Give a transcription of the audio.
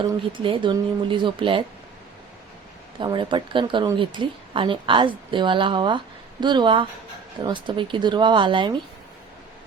करून घेतली आहे. दोन्ही मुली झोपल्या आहेत, त्यामुळे पटकन करून घेतली. आणि आज देवाला हवा दुर्वा, तर मस्तपैकी दुर्वा वाहलाय मी.